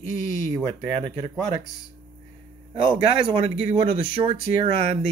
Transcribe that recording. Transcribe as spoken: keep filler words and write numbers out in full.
E with Anarchid Aquatics. Well, guys, I wanted to give you one of the shorts here on the